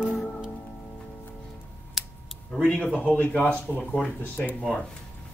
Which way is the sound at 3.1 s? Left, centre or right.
Left.